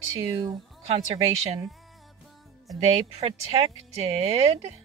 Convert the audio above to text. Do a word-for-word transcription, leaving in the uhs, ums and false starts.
To conservation. They protected.